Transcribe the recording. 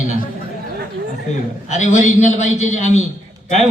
ना. असं आहे का? अरे, ओरिजिनल बाईचे जे आम्ही. काय?